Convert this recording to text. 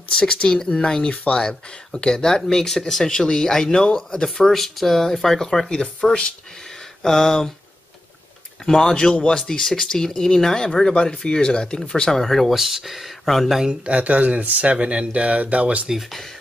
1695. Okay, that makes it essentially, I know the first, if I recall correctly, the first module was the 1689. I've heard about it a few years ago. I think the first time I heard it was around 2007, and that was the